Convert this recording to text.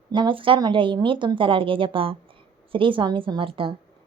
नमस्कार मंडळी, मी तुमचा लाडक्या जपा. श्री स्वामी समर्थ.